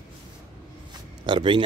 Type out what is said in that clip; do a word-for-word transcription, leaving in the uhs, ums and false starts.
أربعين.